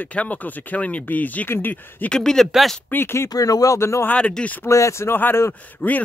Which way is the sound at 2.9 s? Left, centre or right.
Left.